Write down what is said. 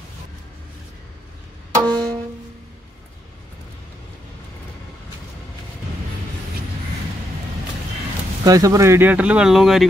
Guys, അപ്പോൾ റേഡിയേറ്ററിൽ വെള്ളവും കാര്യങ്ങളും.